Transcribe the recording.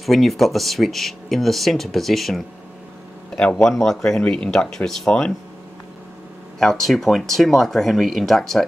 When you've got the switch in the center position, our 1 microhenry inductor is fine. Our 2.2 microhenry inductor